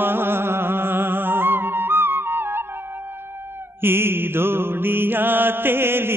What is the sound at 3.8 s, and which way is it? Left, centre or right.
Mantra, right.